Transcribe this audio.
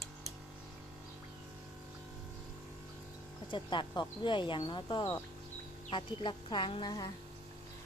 ก็จะตัดออกเรื่อยอย่างน้อยก็ อาทิตย์ละครั้งนะคะ